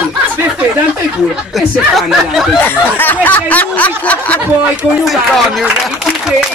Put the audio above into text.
Se fai tanto il culo e se fanno tanto il culo. Questo è l'unico che puoi coniugare in tutte.